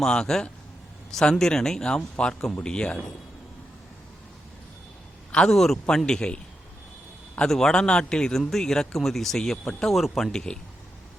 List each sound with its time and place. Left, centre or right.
0.0 s a man's voice: centre
5.5 s a man's voice: centre
7.4 s a man's voice: centre
10.3 s a man's voice: centre